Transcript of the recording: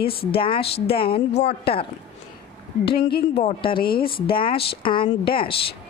Is dash than water. Drinking water is dash and dash.